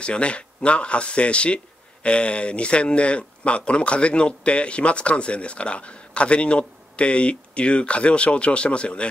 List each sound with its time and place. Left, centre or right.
0.0 s speech: left